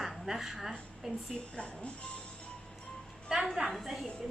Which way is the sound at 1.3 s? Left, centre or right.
Left.